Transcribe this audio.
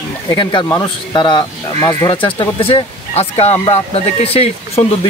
এখানকার মানুষ তারা মাছ ধরার চেষ্টা করতেছে। আজকে আমরা আপনাদেরকে সেই সুন্দর।